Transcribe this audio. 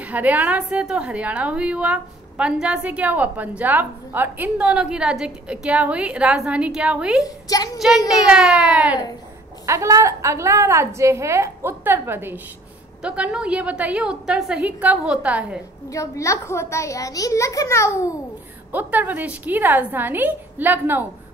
हरियाणा से तो हरियाणा हुई हुआ, पंजाब से क्या हुआ? पंजाब। और इन दोनों की राज्य क्या हुई, राजधानी क्या हुई? चंडीगढ़। अगला राज्य है उत्तर प्रदेश। तो कन्नू ये बताइए, उत्तर सही कब होता है? जब लख होता है, यानी लखनऊ। उत्तर प्रदेश की राजधानी लखनऊ।